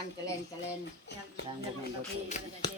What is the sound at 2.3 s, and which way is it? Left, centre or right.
Speech, centre.